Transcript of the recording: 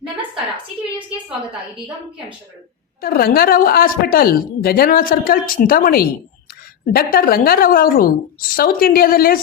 ನಮಸ್ಕಾರ, ಸಿಟಿ ನ್ಯೂಸ್ಗೆ ಸ್ವಾಗತ. ಇದೀಗ ಮುಖ್ಯಾಂಶಗಳು. Doctor Rangarao hospital, Gajanana circle, Chintamani. Doctor Rangarao ಅವರು ಸೌತ್ ಇಂಡಿಯಾದಲ್ಲೇ.